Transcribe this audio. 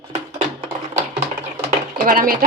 এবার আমি এটা